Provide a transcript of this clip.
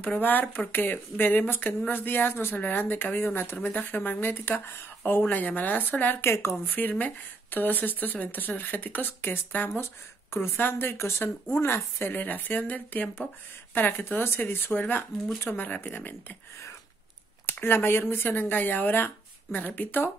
Comprobar, porque veremos que en unos días nos hablarán de que ha habido una tormenta geomagnética o una llamarada solar que confirme todos estos eventos energéticos que estamos cruzando y que son una aceleración del tiempo para que todo se disuelva mucho más rápidamente. La mayor misión en Gaia ahora, me repito,